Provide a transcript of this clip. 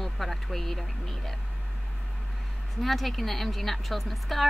More product where you don't need it. So now taking the MG Naturals mascara.